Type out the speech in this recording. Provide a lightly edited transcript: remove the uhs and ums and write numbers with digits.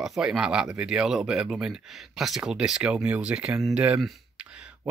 I thought you might like the video, a little bit of blooming classical disco music, and